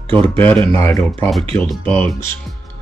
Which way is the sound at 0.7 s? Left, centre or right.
Centre.